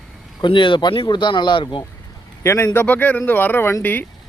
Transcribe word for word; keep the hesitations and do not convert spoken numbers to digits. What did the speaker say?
கொஞ்சம் இதை பண்ணி கொடுத்தா நல்லாயிருக்கும். ஏன்னா இந்த பக்கம் இருந்து வர்ற வண்டி.